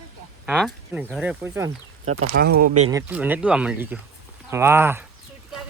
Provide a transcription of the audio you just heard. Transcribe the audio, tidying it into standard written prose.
હા, અને ઘરે પૂછો ને તો હા, બે નેદવા માંડી ગયો. વાહ.